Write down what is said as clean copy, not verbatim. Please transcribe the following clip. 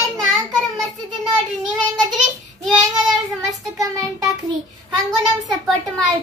ನಾಲ್ಕರ ಮಸ್ತ್ ಇದೆ ನೋಡ್ರಿ. ನೀವ್ ಹೆಂಗದ್ರಿ? ನೀವ್ ಹೆಂಗದ್ರ ಮಸ್ತ್ ಕಮೆಂಟ್ ಹಾಕ್ರಿ. ಹಂಗೂ ನಮ್ ಸಪೋರ್ಟ್ ಮಾಡ್ರಿ.